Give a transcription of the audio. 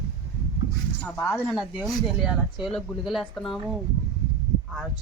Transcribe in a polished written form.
నా బాధను నా దేవుని తెలియాల. చేలో గుళికలేస్తున్నాము. ఆ.